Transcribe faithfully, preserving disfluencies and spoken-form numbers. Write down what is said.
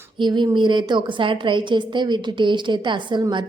ఇవి మీరైతే ఒకసారి ట్రై చేస్తే వీటి టేస్ట్ అయితే అస్సలు.